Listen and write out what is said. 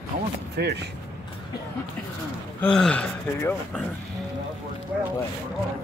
I want some fish. Here you go.